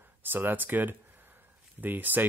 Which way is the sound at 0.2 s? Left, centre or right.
Right.